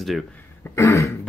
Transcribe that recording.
Do.